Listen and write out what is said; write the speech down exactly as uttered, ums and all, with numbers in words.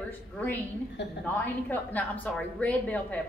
Green, not any color, no, I'm sorry, red bell peppers.